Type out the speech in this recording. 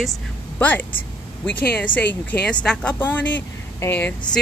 But we can say you can stock up on it. And